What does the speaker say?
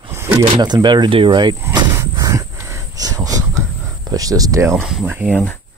You have nothing better to do, right? So push this down my hand.